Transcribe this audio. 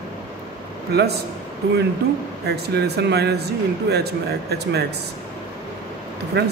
plus 2 into acceleration minus g into h max. तो friends.